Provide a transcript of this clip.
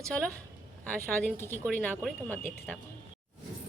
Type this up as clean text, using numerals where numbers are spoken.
চলো, আর সারাদিন কী কী করি না করি তোমার দেখতে থাকো।